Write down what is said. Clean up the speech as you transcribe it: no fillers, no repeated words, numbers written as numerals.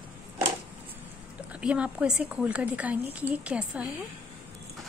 तो अभी हम आपको इसे खोल कर दिखाएंगे कि ये कैसा है।